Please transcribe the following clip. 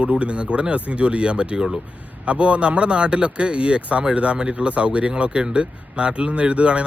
കൂടി നിങ്ങൾക്ക് ഇവിടെ നഴ്സിംഗ് ജോലി ചെയ്യാൻ പറ്റുകയുള്ളൂ. അപ്പോൾ നമ്മുടെ നാട്ടിലൊക്കെ ഈ എക്സാം എഴുതാൻ വേണ്ടിയിട്ടുള്ള സൗകര്യങ്ങളൊക്കെ ഉണ്ട്. നാട്ടിൽ നിന്ന് എഴുതുകയാണെങ്കിൽ.